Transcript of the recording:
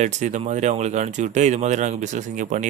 இது மாதிரி அவங்களுக்கு அனுப்பிச்சி விட்டு இது மாதிரி நாங்கள் பிஸ்னஸ் இங்கே பண்ணி.